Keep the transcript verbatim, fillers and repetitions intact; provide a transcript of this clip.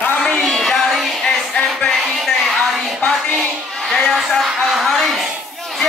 Kami dari S M P I T Adipati, Yayasan Al-Haris.